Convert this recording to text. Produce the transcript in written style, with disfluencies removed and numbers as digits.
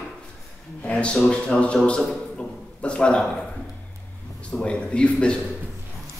And so she tells Joseph, well, let's lie down together. It's the way that the euphemism.